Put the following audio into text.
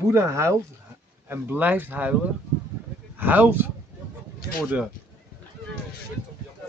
Moeder huilt en blijft huilen. Huilt voor de.